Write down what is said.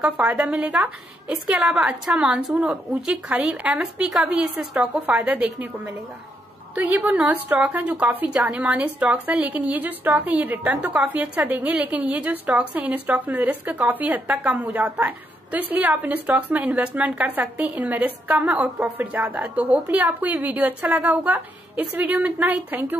का फायदा मिलेगा। इसके अलावा अच्छा मानसून और ऊंची खरीफ MSP का भी इस स्टॉक को फायदा देखने को मिलेगा। तो ये वो 9 स्टॉक हैं जो काफी जाने माने स्टॉक्स हैं, लेकिन ये जो स्टॉक है ये रिटर्न तो काफी अच्छा देंगे, लेकिन ये जो स्टॉक्स हैं इन स्टॉक्स में रिस्क काफी हद तक कम हो जाता है, तो इसलिए आप इन स्टॉक्स में इन्वेस्टमेंट कर सकते हैं। इनमें रिस्क कम है और प्रॉफिट ज्यादा है। तो होपफुली आपको ये वीडियो अच्छा लगा होगा। इस वीडियो में इतना ही। Thank you.